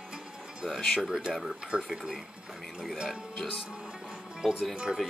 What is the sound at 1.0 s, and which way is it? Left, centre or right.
Speech, centre.